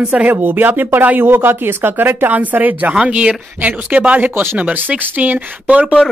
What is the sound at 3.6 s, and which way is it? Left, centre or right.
Speech, right.